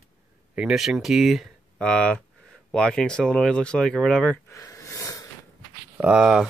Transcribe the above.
Ignition key, locking solenoid looks like, or whatever.